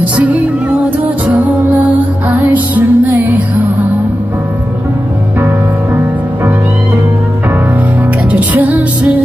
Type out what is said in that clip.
寂寞多久了，爱是美好，感觉全世。